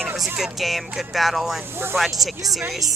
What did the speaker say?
It was a good game, good battle, and we're glad to take the series.